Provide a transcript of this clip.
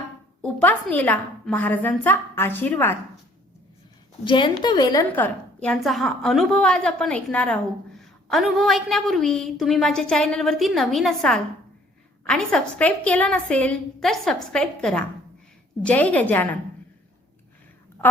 उपासनेला महाराजांचा आशीर्वाद. जयंत वेलणकर यांचा हा अनुभव आज आपण ऐकणार आहोत. अनुभव ऐकण्यापूर्वी तुम्ही माझ्या चॅनलवरती नवीन असाल आणि सबस्क्राईब केलं नसेल तर सबस्क्राईब करा. जय गजानन.